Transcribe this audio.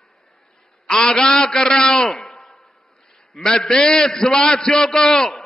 आगाह कर रहा हूं, मैं देशवासियों को।